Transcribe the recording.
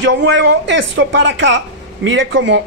Yo muevo esto para acá, mire cómo